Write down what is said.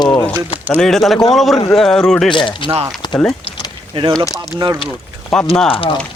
তাহলে এটা তাহলে কমলাপুর রোড এটা? না। তাহলে এটা হলো পাবনার রোড। পাবনা।